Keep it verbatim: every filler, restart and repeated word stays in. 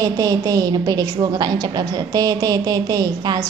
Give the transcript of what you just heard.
ទេទេនៅពេលដែលស្បូនកន្ត្រាក់ខ្ញុំចាប់ផ្ដើមទេទេទេទេកៅ។